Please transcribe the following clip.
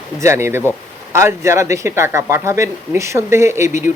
জানিয়ে দেব। আজ যারা দেশে টাকা পাঠাবেন, নিঃসন্দেহে এই ভিডিও।